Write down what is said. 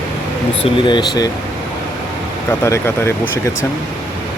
মুসল্লিরা এসে কাতারে কাতারে বসে গেছেন।